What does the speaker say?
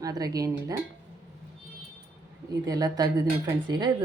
ಅದ್ರಾಗೇನಿಲ್ಲ. ಇದೆಲ್ಲ ತೆಗ್ದಿದ್ದೀನಿ ಫ್ರೆಂಡ್ಸ್. ಈಗ ಇದು.